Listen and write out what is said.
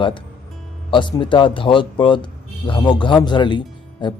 अस्मिता धावत पळत घामोघाम झालेली आणि.